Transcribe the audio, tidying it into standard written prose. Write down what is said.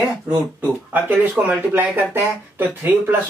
√2। अब चलिए इसको मल्टीप्लाई करते हैं, तो 3 +